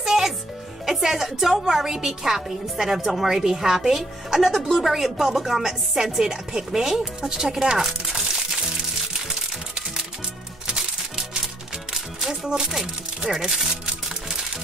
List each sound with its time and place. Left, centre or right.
0.0 s music: centre
0.8 s speech: centre
4.6 s speech: centre
4.8 s speech: centre
12.3 s speech: right
12.6 s speech: centre